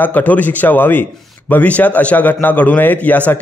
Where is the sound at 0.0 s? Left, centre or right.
Left.